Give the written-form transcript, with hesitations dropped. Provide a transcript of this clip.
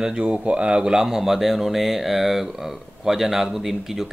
जो ग़ुलाम मोहम्मद हैं उन्होंने ख्वाजा नाज़िमुद्दीन की जो।